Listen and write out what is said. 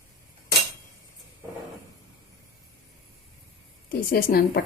తీసేసినాను.